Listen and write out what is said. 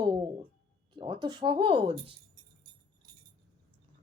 অত সহজ।